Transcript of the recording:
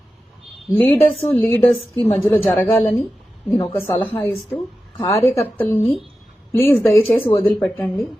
Leaders leaders కి మధ్యలో జరగాలని నేను ఒక సలహా ఇస్తూ, కార్యకర్తల్ని ప్లీజ్ దయచేసి వదిలిపెట్టండి.